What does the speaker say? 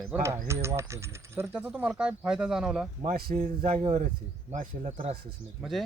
बरोबर? हा, हे वापरलं. तर त्याचा तुम्हाला काय फायदा जाणवला? माशी जागेवरच आहे, माशीला त्रासच नाही. म्हणजे.